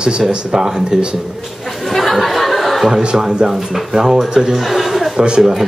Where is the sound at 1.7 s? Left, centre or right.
Centre.